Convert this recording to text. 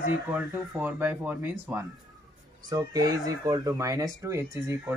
Is equal to 4 by 4 means 1. So k is equal to minus 2, h is equal.